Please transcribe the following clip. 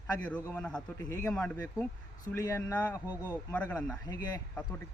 ಹಾಗೆ ರೋಗವನ್ನು ಹತೋಟಿ ಹೇಗೆ ಮಾಡಬೇಕು, ಸುಳಿಯನ್ನು ಹೋಗೋ ಮರಗಳನ್ನು ಹೇಗೆ ಹತೋಟಿ.